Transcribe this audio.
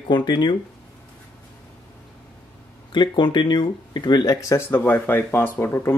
Continue. Click continue. It will access the Wi-Fi password automatically.